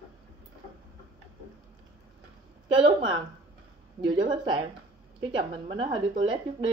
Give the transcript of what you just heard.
Cái lúc mà vừa vô khách sạn, cái chồng mình mới nói thôi đi toilet trước đi.